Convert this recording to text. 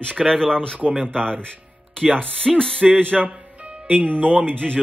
Escreve lá nos comentários. Que assim seja, em nome de Jesus.